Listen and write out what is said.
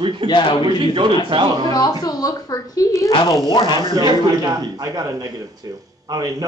We could go to Talon. We could also look for keys. I have a warhammer. I got a -2. I mean, no.